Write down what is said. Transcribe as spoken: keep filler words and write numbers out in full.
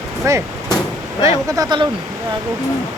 Pre, pre, huwag kang tatalon. Gago.